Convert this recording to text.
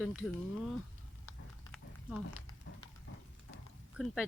จนถึง ขึ้นไป